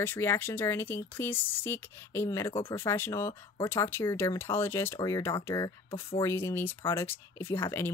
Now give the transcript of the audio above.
Reactions or anything, please seek a medical professional or talk to your dermatologist or your doctor before using these products if you have any.